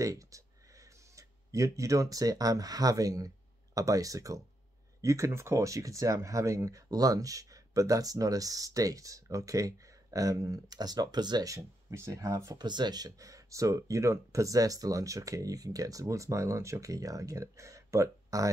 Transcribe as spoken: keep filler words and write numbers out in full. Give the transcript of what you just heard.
State. You, you don't say, I'm having a bicycle. You can, of course, you could say, I'm having lunch, but that's not a state, okay? Um, that's not possession. We say have for possession. So you don't possess the lunch, okay? You can get, well, it's my lunch, okay, yeah, I get it. But I